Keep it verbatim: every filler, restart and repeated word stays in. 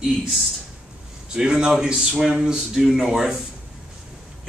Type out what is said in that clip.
East. So even though he swims due north,